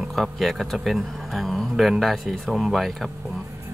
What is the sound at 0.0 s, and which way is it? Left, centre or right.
Speech, centre.